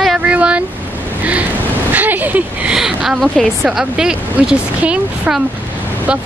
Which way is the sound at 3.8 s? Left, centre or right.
Centre.